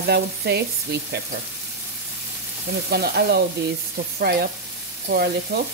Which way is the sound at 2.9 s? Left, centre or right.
Right.